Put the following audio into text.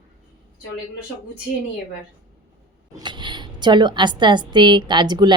চলো এগুলো সব গুছিয়ে নিই এবার। চলো আস্তে আস্তে কাজগুলো।